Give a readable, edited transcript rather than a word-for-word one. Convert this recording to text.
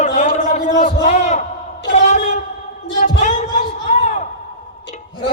डाग दागिना असला तर आम्ही देतोय पैसा.